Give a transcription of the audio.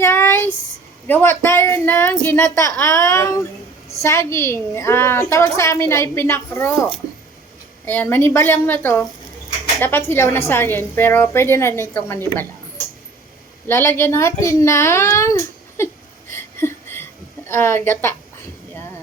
Guys, gawa tayo ng ginataang saging. Tawag sa amin ay pinakro. Ayan, manibalang na to. Dapat hilaw na saging, pero pwede na rin itong manibalang. Lalagyan natin ng gata. Ayan.